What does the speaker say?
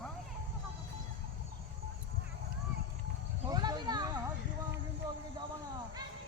হাত দিবা না কিন্তু, ওদিকে যাবা না।